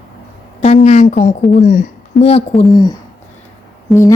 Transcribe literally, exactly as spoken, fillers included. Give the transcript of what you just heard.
การงานของคุณเมื่อคุณ มีหน้า